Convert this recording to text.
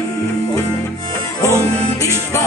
Und ich